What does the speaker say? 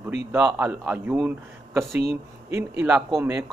बुरीदा, अल अयून, कसीम, इन इलाकों में।